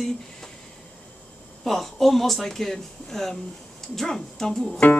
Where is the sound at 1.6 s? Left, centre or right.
Centre.